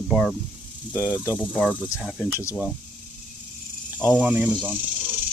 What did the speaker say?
Barb, the double barb that's half inch as well. All on Amazon.